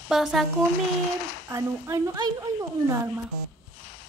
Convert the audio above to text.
Vas a comer. Ah, no, ay, no, ay, no, ay, no, un arma.